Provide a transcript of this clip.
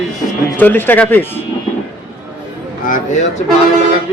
40 টাকা পিস। আর এই হচ্ছে 12 টাকা।